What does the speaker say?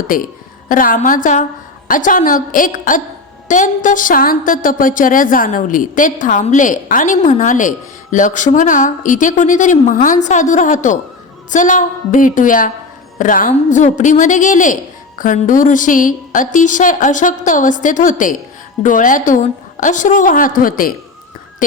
होते. रामाचा अचानक एक अत्यंत शांत तपश्चर्या जाणवली. ते थांबले आणि म्हणाले, लक्ष्मणा, इथे कोणीतरी महान साधू राहतो, चला भेटूया. राम झोपडीमध्ये गेले. खंडू ऋषी अतिशय अशक्त अवस्थेत होते. डोळ्यातून अश्रू वाहत होते. ते.